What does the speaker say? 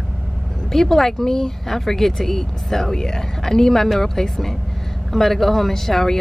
People like me, I forget to eat. So yeah, I need my meal replacement. I'm about to go home and shower,